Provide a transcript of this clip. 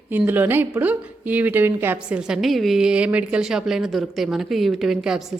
ఇందులోనే ఇప్పుడు ఈ విటమిన్ క్యాప్సిల్స్ అండి. ఇవి ఏ మెడికల్ షాప్లో అయినా దొరుకుతాయి మనకు ఈ విటమిన్ క్యాప్సిల్స్.